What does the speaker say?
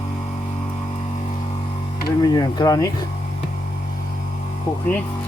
Wymieniłem kranik w kuchni.